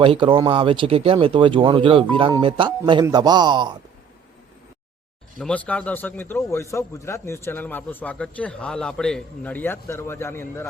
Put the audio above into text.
કરવામાં આવે છે કે કેમ, એ તો હવે જોવાનું જ રહ્યું. વિરાંગ મહેતા, મહેમદાબાદ. નમસ્કાર દર્શક મિત્રો, voice of Gujarat news ચેનલમાં આપનું સ્વાગત છે. હાલ આપણે નડિયાદ દરવાજાની અંદર.